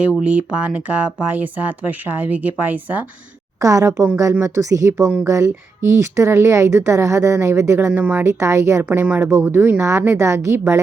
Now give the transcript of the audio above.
ಹುಳಿ, ಪಾನಕ, ಪಾಯಸ ಅಥವಾ ಶಾವಿಗೆ ಪಾಯಸ, ಖಾರ ಪೊಂಗಲ್ ಮತ್ತು ಸಿಹಿ ಪೊಂಗಲ್, ಈ ಇಷ್ಟರಲ್ಲಿ 5 ತರಹದ ನೈವೇದ್ಯಗಳನ್ನು ಮಾಡಿ ತಾಯಿಗೆ ಅರ್ಪಣೆ ಮಾಡಬಹುದು. ಇನ್ನು ಆರನೇದಾಗಿ ಬಳೆ.